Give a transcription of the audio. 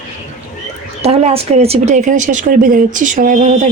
তাহলে আজকের রেসিপিটা এখানে শেষ করে বিদায় নিচ্ছি। সবাই ভালো থাকবেন।